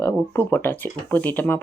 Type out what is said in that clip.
உப்பு போட்டாச்சு. உப்பு திட்டமாக.